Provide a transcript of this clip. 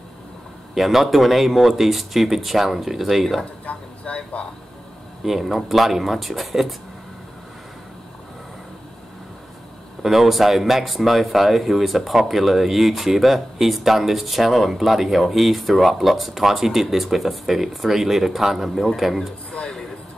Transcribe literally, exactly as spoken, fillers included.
Yeah, I'm not doing any more of these stupid challenges either. Yeah, not bloody much of it. And also, Max Mofo, who is a popular YouTuber, he's done this channel and bloody hell, he threw up lots of times. He did this with a three, three litre carton of milk and...